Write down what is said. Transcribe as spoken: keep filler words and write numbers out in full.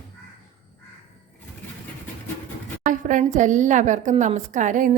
Hi friends, എല്ലാവർക്കും നമസ്കാരം. ഇന്ന്.